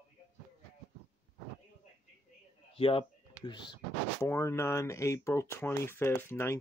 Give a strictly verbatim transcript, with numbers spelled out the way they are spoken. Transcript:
Yep, he was born on April twenty-fifth, nineteen.